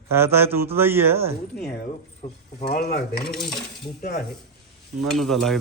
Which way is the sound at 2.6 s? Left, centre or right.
Left.